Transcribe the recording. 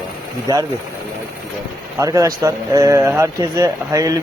Giderdi. Vallahi giderdi. Arkadaşlar herkese hayırlı.